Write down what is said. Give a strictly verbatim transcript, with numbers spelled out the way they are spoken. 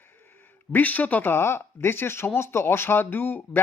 বিশ্ব তথা দেশের সমস্ত অসাধু।